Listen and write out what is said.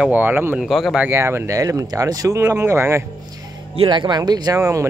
Bò lắm, mình có cái ba ga mình để lên mình chở nó sướng lắm các bạn ơi. Với lại các bạn biết sao không?